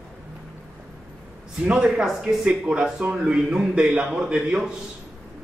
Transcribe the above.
Si no dejas que ese corazón lo inunde el amor de Dios,